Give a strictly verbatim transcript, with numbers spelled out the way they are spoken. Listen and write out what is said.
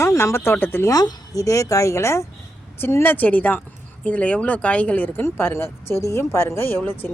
நம்ம தோட்டத்துலேயும் இதே காய்களை, சின்ன செடி தான், இதில் எவ்வளோ காய்கள் இருக்குதுன்னு பாருங்கள். செடியும் பாருங்கள் எவ்வளோ சின்ன.